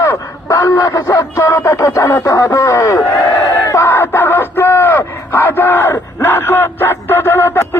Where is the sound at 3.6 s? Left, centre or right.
Left.